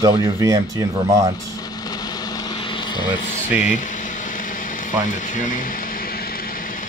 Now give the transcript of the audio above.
WVMT in Vermont. So let's see. Find the tuning.